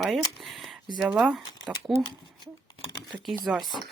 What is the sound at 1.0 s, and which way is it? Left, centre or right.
Speech, centre.